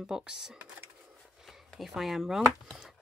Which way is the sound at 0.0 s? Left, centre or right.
Centre.